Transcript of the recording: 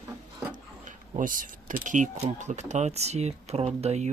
Ось в такій комплектації продаю.